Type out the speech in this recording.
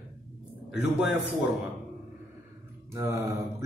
Любая форма.